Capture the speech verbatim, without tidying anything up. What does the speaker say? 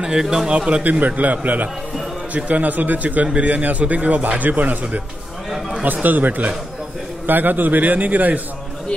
एकदम अप्रतिम भेटलंय आपल्याला. चिकन असू दे, चिकन बिर्याणी असू दे किंवा भाजी पण असू दे, मस्तच भेटलंय. काय खातोस, बिर्याणी की राईस?